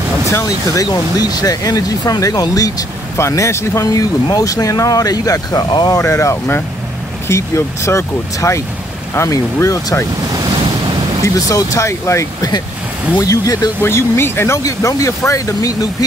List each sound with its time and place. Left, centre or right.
0.3 s speech: left
3.2 s speech: left
3.8 s speech: left
5.9 s speech: left
11.2 s speech: left
13.8 s speech: left